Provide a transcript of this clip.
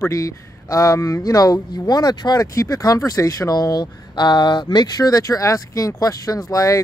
You know, you want to try to keep it conversational. Make sure that you're asking questions like,